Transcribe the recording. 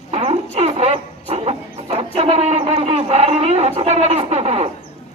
మంచి స్వచ్ఛమైనటువంటి గాలిని ఉచితంగా తీసుకుంటున్నారు.